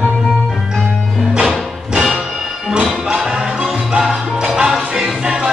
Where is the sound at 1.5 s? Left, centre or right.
Centre.